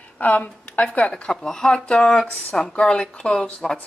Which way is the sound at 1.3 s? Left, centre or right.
Centre.